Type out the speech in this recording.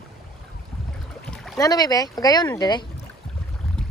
Nano, bebe? Magayon, dire.